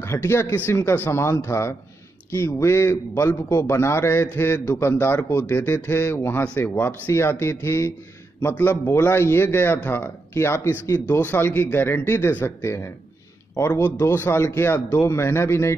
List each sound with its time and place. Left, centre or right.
0.0 s a man's voice: left
11.1 s speech: left
12.6 s a man's voice: left